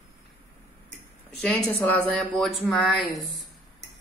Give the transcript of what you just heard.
Gente, essa lasanha é boa demais.